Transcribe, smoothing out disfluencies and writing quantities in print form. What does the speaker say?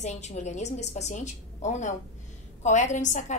No organismo desse paciente ou não. Qual é a grande sacada?